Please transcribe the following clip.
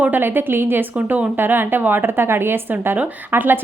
ఫోటోలు అయితే క్లీన్ చేసుకుంటూ ఉంటారు, అంటే వాటర్తో కడిగేస్తుంటారు. అట్లా.